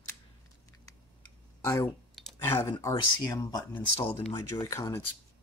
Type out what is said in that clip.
I have an RCM button installed in my Joy-Con. It's